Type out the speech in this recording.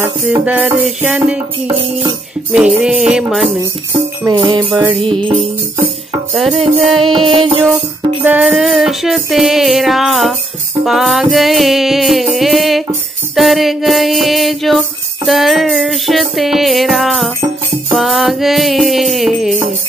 दर्शन की मेरे मन में बढ़ी। तर गए जो दर्श तेरा पा गए, तर गए जो दर्श तेरा पा गए।